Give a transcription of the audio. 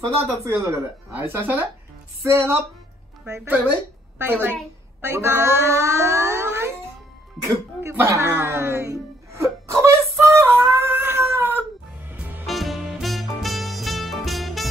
それではまた次の動画で会いましょうね。せーの、バイバイバイバイバイバイバイバイグッバイ。小林さん。